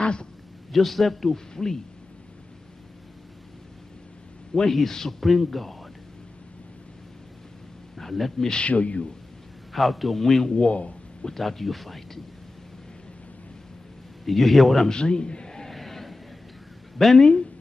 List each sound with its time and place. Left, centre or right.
0.0 s a sound: left
0.7 s speech: centre
1.3 s speech: centre
4.6 s speech: centre
7.9 s a man's voice: centre
8.6 s speech: left
9.7 s a man's voice: centre
10.2 s speech: centre
10.7 s speech: left
11.2 s speech: centre
14.2 s speech: centre
14.9 s a man's voice: left
15.7 s vehicle: centre
17.2 s speech: left